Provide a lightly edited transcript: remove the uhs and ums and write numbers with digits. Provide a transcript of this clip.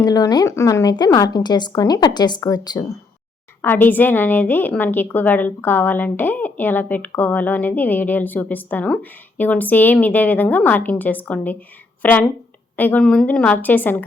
ఇందులోనే మనమైతే మార్కింగ్ చేసుకొని కట్ చేసుకోవచ్చు. ఆ డిజైన్ అనేది మనకి ఎక్కువ వెడల్పు కావాలంటే ఎలా పెట్టుకోవాలో అనేది వీడియోలు చూపిస్తాను. ఇదిగోండి, సేమ్ ఇదే విధంగా మార్కింగ్ చేసుకోండి. ఫ్రంట్ ఇదిగోండి, ముందు మార్క్ చేశాను.